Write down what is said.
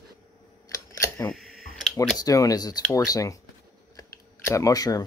And what it's doing is it's forcing that mushroom